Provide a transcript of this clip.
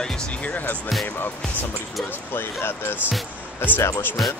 You see here has the name of somebody who has played at this establishment.